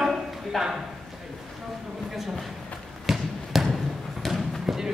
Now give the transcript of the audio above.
Witam.